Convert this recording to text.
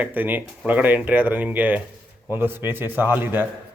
ಆಗ್ತೀನಿ. ಒಳಗಡೆ ಎಂಟ್ರಿ ಆದರೆ ನಿಮಗೆ ಒಂದು ಸ್ಪೇಸಿಯಸ್ ಹಾಲ್ ಇದೆ.